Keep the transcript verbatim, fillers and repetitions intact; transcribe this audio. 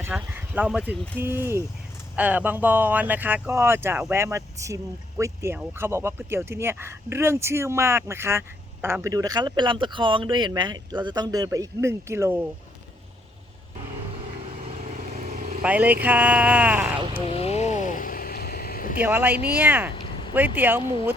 นะคะเรามาถึงที่เอ่อบางบอนนะคะ ก็จะแวะมาชิมก๋วยเตี๋ยว เขาบอกว่าก๋วยเตี๋ยวที่เนี่ยเรื่องชื่อมากนะคะ ตามไปดูนะคะ แล้วเป็นลำตะคองด้วยเห็นไหมเราจะต้องเดินไปอีก หนึ่งกิโล ไปเลยค่ะ โอ้โห ก๋วยเตี๋ยวอะไรเนี่ยก๋วยเตี๋ยวหมู